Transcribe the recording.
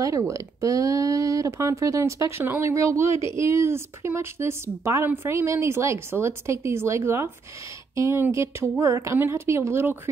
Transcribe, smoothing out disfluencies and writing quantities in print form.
Lighter wood, but upon further inspection, the only real wood is pretty much this bottom frame and these legs. So let's take these legs off and get to work. I'm gonna have to be a little